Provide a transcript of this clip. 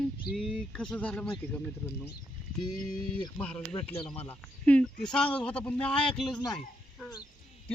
ती कसं झालं माहिती का मित्रांनो, ती एक महाराज भेटलेला मला, ती सांगत होता पण मी ऐकलंच नाही.